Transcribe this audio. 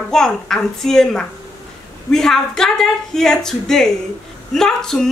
Gone Antiema. We have gathered here today not to